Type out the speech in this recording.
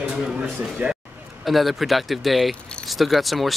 Another productive day. Still got some more.